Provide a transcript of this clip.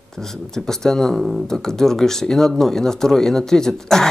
Ты постоянно так дергаешься и на одно, и на второе, и на третье.